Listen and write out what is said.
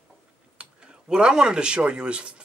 What I wanted to show you is